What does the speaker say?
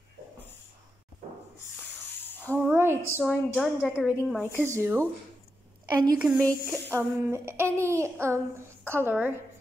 Alright, so I'm done decorating my kazoo. And you can make any color.